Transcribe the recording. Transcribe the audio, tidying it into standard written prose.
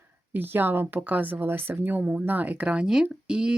Я вам показувалася в ньому на екрані і.